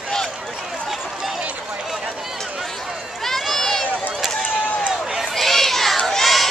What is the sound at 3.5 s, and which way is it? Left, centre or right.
Run, centre.